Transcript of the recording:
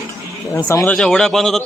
समुद्राच्या होड्या बंद होतात.